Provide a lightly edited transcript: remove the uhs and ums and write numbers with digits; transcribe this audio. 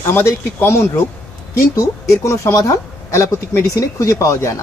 আমাদের একটি কমন রোগ, কিন্তু এর কোনো সমাধান অ্যালোপ্যাথিক মেডিসিনে খুঁজে পাওয়া যায় না।